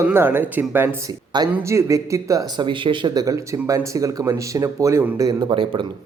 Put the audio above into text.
ഒന്നാണ് ചിമ്പാൻസി. 5 വ്യക്തിത്വ സവിശേഷതകൾ ചിമ്പാൻസികൾക്ക് മനുഷ്യനെ പോലെ ഉണ്ട് എന്ന് പറയപ്പെടുന്നു.